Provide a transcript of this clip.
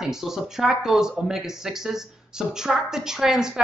So subtract those omega-6s, subtract the trans fat.